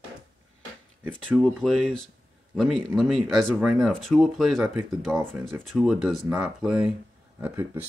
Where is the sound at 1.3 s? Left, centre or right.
Centre.